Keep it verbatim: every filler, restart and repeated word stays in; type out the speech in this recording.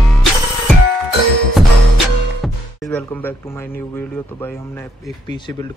Welcome back to my new video. तो भाई हमने एक पीसी बिल्ड।